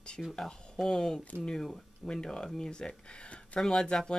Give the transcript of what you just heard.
to a whole new window of music. From Led Zeppelin.